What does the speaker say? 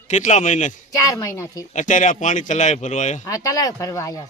કેટલા મહિના? 4 મહિનાથી. અત્યારે આ પાણી તલાવે ભરવાયા? હા, તલાવ ભરવા આવ્યા.